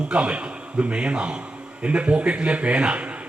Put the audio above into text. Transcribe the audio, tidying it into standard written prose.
തൂക്കാൻ പറ്റും. ഇത് മേനാമാണ്. എന്റെ പോക്കറ്റിലെ പേന.